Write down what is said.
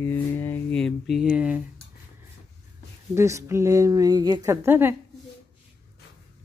ये भी है डिस्प्ले में। ये खद्दर है।